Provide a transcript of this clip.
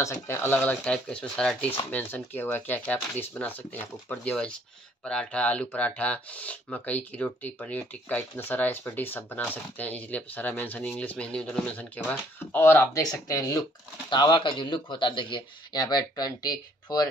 सकते हैं। अलग अलग टाइप के इसमें सारा डिश मेंशन किया हुआ है, क्या क्या आप डिश बना सकते हैं। यहाँ पर ऊपर दिया हुआ है पराठा, आलू पराठा, मकई की रोटी, पनीर टिक्का, इतना सारा इस पर डिश सब बना सकते हैं। इसलिए सारा मेंशन इंग्लिश में, हिंदी में दोनों मेंशन किया हुआ है। और आप देख सकते हैं लुक, तावा का जो लुक होता है, देखिए यहाँ पे 24।